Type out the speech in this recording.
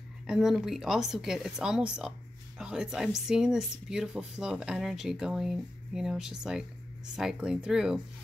And then we also get, it's almost, oh, it's, I'm seeing this beautiful flow of energy going, you know, it's just like cycling through.